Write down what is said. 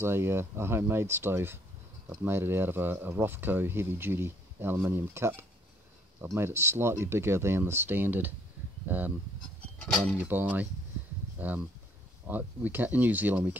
A homemade stove. I've made it out of a Rofco heavy duty aluminium cup. I've made it slightly bigger than the standard one you buy. We can't, in New Zealand we